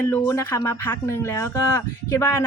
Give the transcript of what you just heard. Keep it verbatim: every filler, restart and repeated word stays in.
รู้นะคะมาพักหนึ่งแล้วก็คิดว่า